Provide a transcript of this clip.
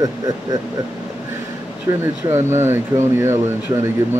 Trinitron 9, Coney Island, trying to get my